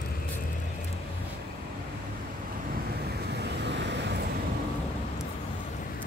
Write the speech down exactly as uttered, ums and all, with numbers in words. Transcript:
(no speech)